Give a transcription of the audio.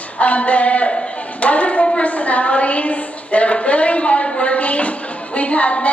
They're wonderful personalities. They're very hardworking. We've had